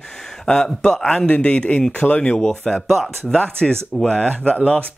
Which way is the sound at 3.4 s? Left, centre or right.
Centre.